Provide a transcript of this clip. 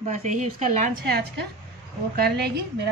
बस यही उसका लंच है आज का, वो कर लेगी। मेरा।